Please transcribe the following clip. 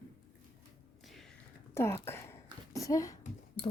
Так, це.